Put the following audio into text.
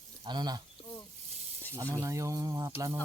Ano na? Ano na yung mga plano?